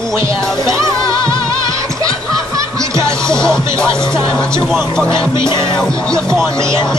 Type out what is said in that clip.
We're back! You guys forgot me last time, but you won't forget me now. You'll find me in the